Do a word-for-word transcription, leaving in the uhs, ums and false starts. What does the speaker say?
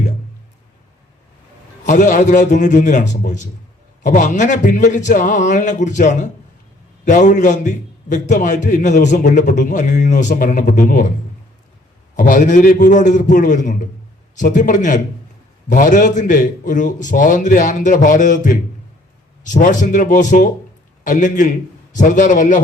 അത് ആയിരത്തി തൊള്ളായിരത്തി തൊണ്ണൂറ്റി ഒന്നിലാണ് സംഭവിച്ചത്. അപ്പോൾ അങ്ങനെ പിൻവലിച്ച ആ ആളിനെ കുറിച്ചാണ് രാഹുൽ ഗാന്ധി വ്യക്തമായിട്ട് ഇന്ന ദിവസം കൊല്ലപ്പെട്ടു എന്ന് അല്ലെങ്കിൽ ഇന്ന ദിവസം മരണപ്പെട്ടു എന്ന് പറഞ്ഞത്. അപ്പോൾ അതിനെതിരെ ഇപ്പോൾ ഒരുപാട് എതിർപ്പുകൾ വരുന്നുണ്ട്. സത്യം പറഞ്ഞാൽ ഭാരതത്തിന്റെ ഒരു സ്വാതന്ത്ര്യാനന്തര ഭാരതത്തിൽ സുഭാഷ് ചന്ദ്ര ബോസോ അല്ലെങ്കിൽ സർദാർ വല്ലഭ.